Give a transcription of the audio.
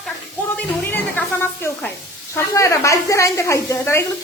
কোনোদিন শুনি না যে কাঁচা মাছ কেউ খায়, সবসময় এটা বাইশে রাইনতে খাইতে হয়। তারা এগুলো।